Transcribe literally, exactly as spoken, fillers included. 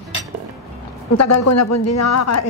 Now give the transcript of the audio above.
Ang tagal ko na po hindi nakakain.